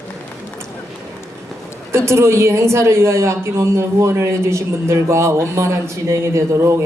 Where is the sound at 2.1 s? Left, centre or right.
Right.